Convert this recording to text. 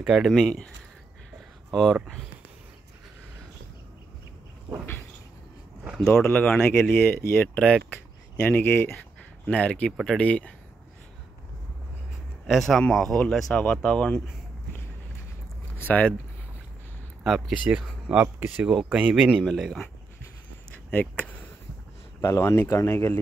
Academy और दौड़ लगाने के लिए ये ट्रैक यानी कि नहर की पटड़ी, ऐसा माहौल, ऐसा वातावरण शायद आप किसी को कहीं भी नहीं मिलेगा। एक पहलवानी करने के लिए।